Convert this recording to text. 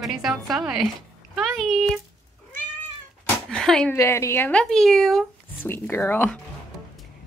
Everybody's outside. Hi. Hi, Betty. I love you. Sweet girl.